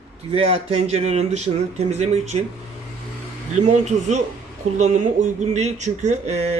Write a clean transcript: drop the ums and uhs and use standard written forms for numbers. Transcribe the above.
Veya tencerenin dışını temizlemek için limon tuzu kullanımı uygun değil. Çünkü